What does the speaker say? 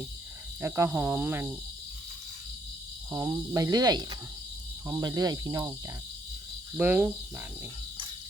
แล้วก็หอมมัน หอมใบเลื่อย หอมใบเลื่อยพี่น้องจ้ะ เบิ้งบาดนี้